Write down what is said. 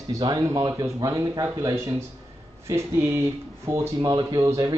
Designing the molecules, running the calculations, 50, 40 molecules every